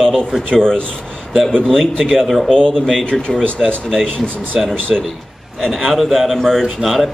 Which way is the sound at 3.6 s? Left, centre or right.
Centre.